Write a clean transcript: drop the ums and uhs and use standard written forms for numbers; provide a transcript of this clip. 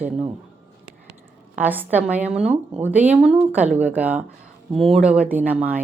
అస్తమయమును ఉదయమును కలుగగా మూడవ దినమాయెను.